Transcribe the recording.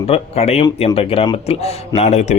கடையம் என்ற கிராமத்தில் நாடகத்தை.